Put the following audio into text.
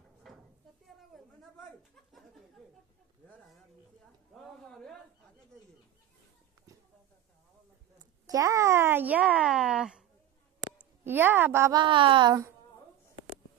क्या या बाबा।